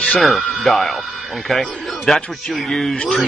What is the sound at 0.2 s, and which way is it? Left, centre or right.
A man's voice, centre.